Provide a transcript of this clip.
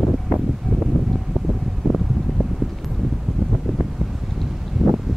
(no speech)